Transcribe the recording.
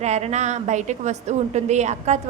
ప్రేరణ బయటకు వస్తూ ఉంటుంది. అక్క.